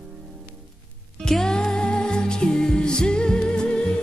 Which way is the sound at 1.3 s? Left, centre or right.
Centre.